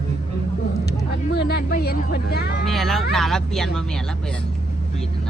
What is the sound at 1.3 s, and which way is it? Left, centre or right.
Speech, left.